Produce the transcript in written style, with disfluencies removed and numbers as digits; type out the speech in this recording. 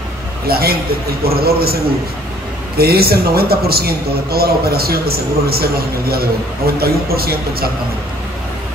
El agente, el corredor de seguros, que es el 90% de toda la operación de seguros reservas en el día de hoy, 91% exactamente.